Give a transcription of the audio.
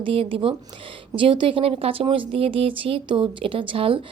দিয়ে দিব। যেহেতু এখানে আমি কাঁচামরিচ দিয়ে দিয়েছি তো এটা ঝাল।